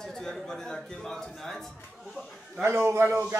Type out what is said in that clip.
You to everybody that came out tonight. Hello, hello.